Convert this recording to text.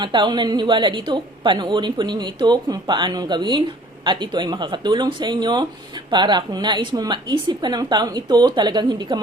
Taong naniniwala dito, panoorin po ninyo ito kung paanong gawin at ito ay makakatulong sa inyo para kung nais mong maisip ka ng taong ito, talagang hindi ka